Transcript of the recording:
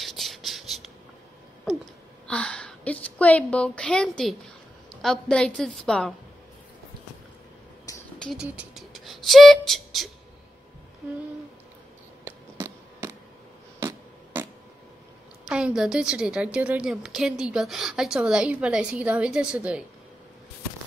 It's rainbow candy. I'll play this ball. And the candy, I saw that.